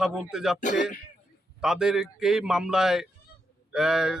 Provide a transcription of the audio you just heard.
বলতে যাচ্ছে তাদেরকেই মামলায়।